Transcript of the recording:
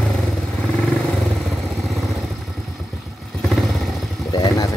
Tidak enak.